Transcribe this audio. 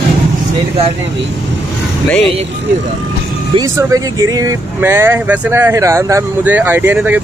Cell कर रहे हैं भाई। नहीं, ये कुछ नहीं होता। 20 रुपए की गिरी हुई, मैं वैसे ना हैरान था, मुझे आइडिया नहीं था कि।